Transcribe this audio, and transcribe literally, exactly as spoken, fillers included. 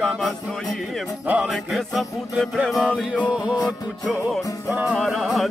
Stojim, daleke sam pute prevalio, kućo stara.